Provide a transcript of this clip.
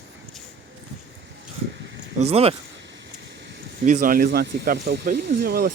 З нових візуалізацій карта України з'явилася.